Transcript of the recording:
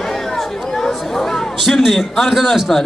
Şimdi arkadaşlar.